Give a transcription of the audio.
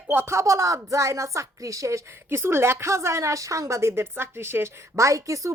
কথা বলা যায় না, চাকরি শেষ। কিছু লেখা যায় না, সাংবাদিকদের চাকরি শেষ। ভাই, কিছু।